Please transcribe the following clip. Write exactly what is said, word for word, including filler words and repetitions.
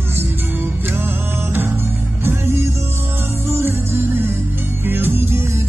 પ્યાલો કહી દો સૂરજને કે ઉગે.